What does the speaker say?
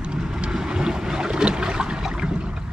(no speech)